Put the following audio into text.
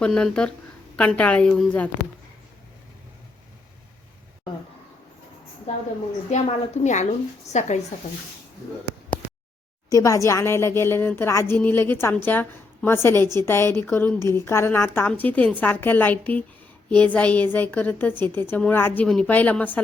पण नंतर कंटाळा येऊन जातो. जाऊ द्या मग, द्या मला तुम्ही आणून सकाळी सकाळी. ते भाजी आणायला गेल्यानंतर आजीनी लगेच आमच्या मसाल्याची तयारी करून दिली, कारण आता आमच्या इथे सारख्या लाईटी ये जाय ये जाय करतच आहे. त्याच्यामुळं आजी म्हणे पहिला मसाला.